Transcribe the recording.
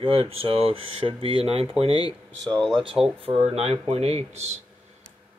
Good, so should be a 9.8. So let's hope for 9.8s.